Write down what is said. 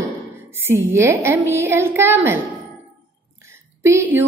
C-A-M-E-L, camel. P-U.